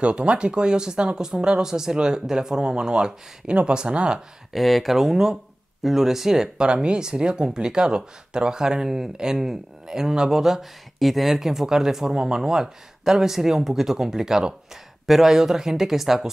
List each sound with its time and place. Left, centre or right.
0.0 s speech: right
4.5 s speech: centre